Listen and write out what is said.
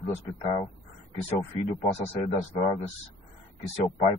Do hospital, que seu filho possa sair das drogas, que seu pai